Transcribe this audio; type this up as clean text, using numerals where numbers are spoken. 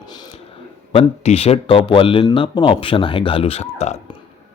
पण T shirt टॉपवाल्यांना पण option आहे, घालू शकतात.